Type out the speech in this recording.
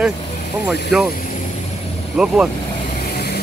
Oh my God. Lovely.